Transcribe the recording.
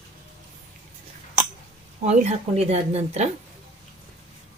Oil ಹಾಕ್ಕೊಂಡಿದ್ದಾದ ನಂತರ.